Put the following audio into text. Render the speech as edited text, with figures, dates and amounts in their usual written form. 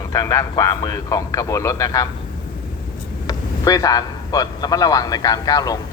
ทางด้านขวามือของขบวนรถนะครับ ผู้โดยสารโปรดระมัดระวังในการก้าวลง